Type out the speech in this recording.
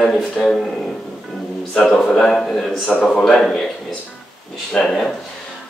W tym zadowoleniu, jakim jest myślenie.